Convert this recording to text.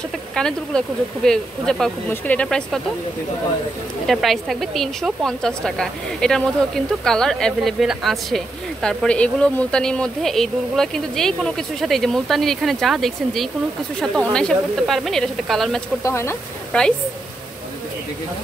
সাথে কানের দুলগুলো খুঁজে পাওয়া খুব মুশকিল। এটার প্রাইস কত? এটার প্রাইস থাকবে 350 টাকা। এটার মধ্যেও কিন্তু কালার অ্যাভেলেবেল আছে। তারপরে এগুলো মুলতানির মধ্যে, এই দুলগুলো কিন্তু যেই কোনো কিছুর সাথে, এই যে মুলতানির এখানে যা দেখছেন যেই কোনো কিছুর সাথে অনায়াসে পড়তে পারবেন। এটার সাথে কালার ম্যাচ করতে হয় না। প্রাইস?